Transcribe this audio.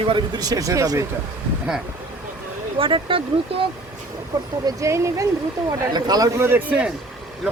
শনিবারের ভিতরে শেষ হয়ে যাবে এটা। হ্যাঁ, অর্ডারটা দ্রুত করতে হবে, যেই নেবেন দ্রুত অর্ডার। কালারগুলো দেখছেন?